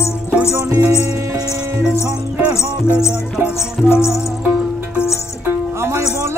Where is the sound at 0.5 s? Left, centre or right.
Right.